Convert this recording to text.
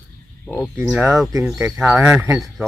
โอ้กินแล้วกินแต่เช้านั้น